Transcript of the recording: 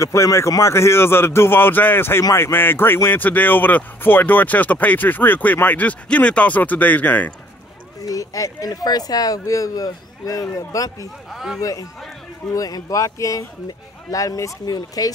The playmaker Michael Hills of the Duval Jags. Hey, Mike, man, great win today over the Fort Dorchester Patriots. Real quick, Mike, just give me your thoughts on today's game. In the first half, we were a little bumpy. We wasn't blocking, a lot of miscommunication.